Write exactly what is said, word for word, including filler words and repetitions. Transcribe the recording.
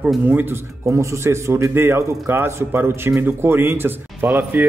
Por muitos como sucessor ideal do Cássio para o time do Corinthians. Fala, Fiel.